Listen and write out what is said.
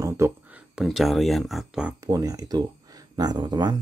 Untuk pencarian ataupun ya itu. Nah teman-teman,